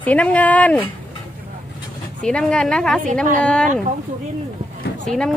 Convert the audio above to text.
สีน้ำเงิน สีน้ำเงินนะคะ สีน้ำเงิน ของสุรินทร์ สีน้ำ